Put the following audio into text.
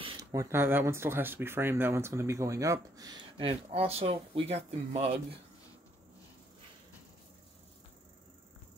Whatnot. That one still has to be framed. That one's going to be going up. And also, we got the mug.